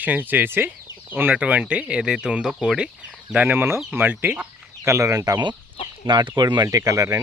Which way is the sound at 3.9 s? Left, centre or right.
Right.